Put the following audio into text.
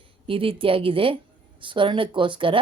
ಈ ರೀತಿಯಾಗಿದೆ ಸ್ವರ್ಣಕ್ಕೋಸ್ಕರ.